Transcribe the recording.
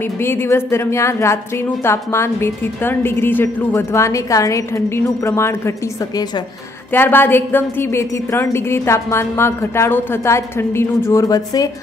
2 દિવસ દરમિયાન રાત્રિનું તાપમાન 2થી 3 ડિગ્રી જેટલું વધવાને કારણે ઠંડીનું પ્રમાણ ઘટી શકે છે. ત્યારબાદ એકદમથી 2થી 3 ડિગ્રી તાપમાનમાં ઘટાડો થતાં જ ઠંડીનું જોર વધશે.